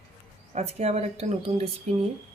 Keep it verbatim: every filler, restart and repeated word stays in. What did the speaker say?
আজকে আবার একটা নতুন রেসিপি নিয়ে।